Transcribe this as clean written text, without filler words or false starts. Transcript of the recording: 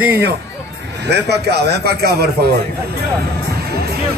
Niño, ven para acá, por favor.